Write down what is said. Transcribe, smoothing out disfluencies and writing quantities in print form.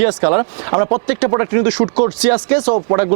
Colour. আমরা প্রত্যেকটা product কিন্তু শুট করছি আজকে। সো প্রোডাক্টগুলো।